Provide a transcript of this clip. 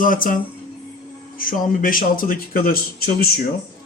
Zaten şu an bir 5-6 dakikadır çalışıyor.